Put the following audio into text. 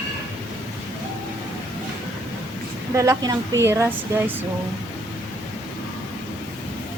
Ang lalaki ng peras, guys, oh.